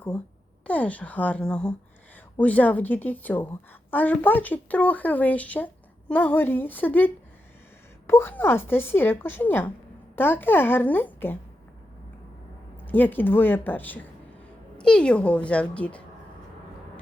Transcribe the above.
Теж гарного. Узяв дід і цього, аж бачить, трохи вище, на горі сидить пухнасте сіре кошеня, таке гарненьке, як і двоє перших. І його взяв дід.